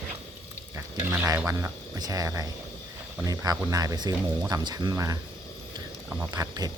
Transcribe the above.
อยากกินมาหลายวันแล้วไม่ใช่อะไร วันนี้พาคุณนายไปซื้อหมูสามชั้นมา เอามาผัดเผ็ด